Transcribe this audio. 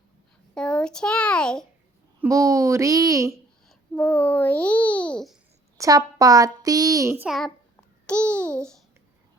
Dosa. Puri. Puri. Chapati. Chapati.